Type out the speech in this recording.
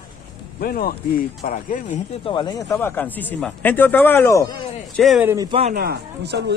Bueno, ¿y para qué? Mi gente otavaleña está vacancísima. Gente de Otavalo, chévere, mi pana. Un saludo.